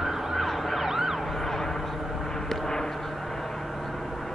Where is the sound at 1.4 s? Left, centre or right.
Centre.